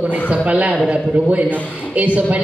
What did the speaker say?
Con esa palabra, pero bueno, eso.